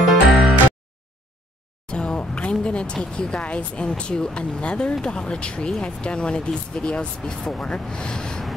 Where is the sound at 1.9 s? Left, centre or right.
Left.